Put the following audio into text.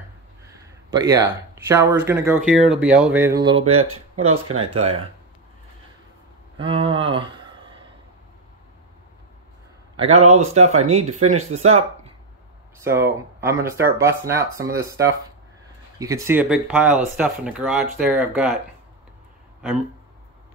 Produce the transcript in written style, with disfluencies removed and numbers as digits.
But yeah, shower's gonna go here. It'll be elevated a little bit. What else can I tell you? I got all the stuff I need to finish this up. So I'm gonna start busting out some of this stuff. You can see a big pile of stuff in the garage there. I'm